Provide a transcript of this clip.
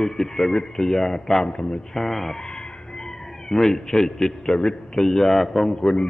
จิตวิทยาตามธรรมชาติ ไม่ใช่จิตวิทยาของคน